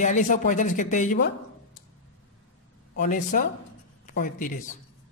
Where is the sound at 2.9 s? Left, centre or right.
Left.